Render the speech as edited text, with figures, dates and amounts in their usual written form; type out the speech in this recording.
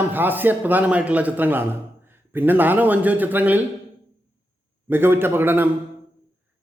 ഹാസ്യപ്രധാനമായിട്ടുള്ള ചിത്രങ്ങളാണ്. പിന്നെ നാലോ അഞ്ചോ ചിത്രങ്ങളിൽ മികവുറ്റ പ്രകടനം.